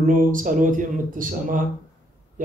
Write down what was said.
ጸሎት የምትሰማ።